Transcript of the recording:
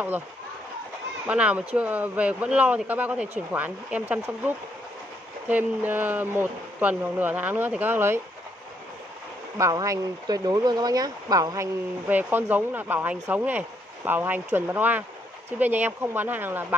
Rồi. Bác nào mà chưa về vẫn lo thì các bác có thể chuyển khoản, em chăm sóc giúp thêm một tuần hoặc nửa tháng nữa thì các bác lấy. Bảo hành tuyệt đối luôn các bác nhá. Bảo hành về con giống là bảo hành sống này, bảo hành chuẩn mật hoa. Chứ bên nhà em không bán hàng là.